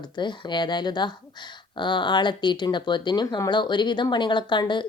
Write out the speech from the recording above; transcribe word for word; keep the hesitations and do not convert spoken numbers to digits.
ഏതായാലും ഇതാ ആളെത്തിയിട്ടുണ്ട്. അപ്പോഴത്തേനും നമ്മൾ ഒരുവിധം പണികളൊക്കെ കണ്ട്.